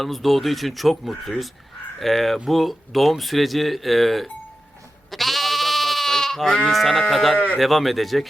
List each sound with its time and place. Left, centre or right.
0.0 s speech: centre
5.1 s goat: centre
6.7 s speech: centre